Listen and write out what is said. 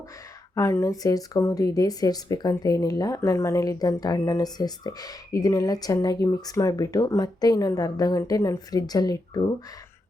ಆ ಹಣ್ಣನ್ನು ಸೇರಿಸ್ಕೊಬೋದು. ಇದೇ ಸೇರಿಸ್ಬೇಕಂತ ಏನಿಲ್ಲ, ನಾನು ಮನೇಲಿದ್ದಂಥ ಹಣ್ಣನ್ನು ಸೇರಿಸಿದೆ. ಇದನ್ನೆಲ್ಲ ಚೆನ್ನಾಗಿ ಮಿಕ್ಸ್ ಮಾಡಿಬಿಟ್ಟು ಮತ್ತೆ ಇನ್ನೊಂದು ಅರ್ಧ ಗಂಟೆ ನಾನು ಫ್ರಿಜ್ಜಲ್ಲಿಟ್ಟು.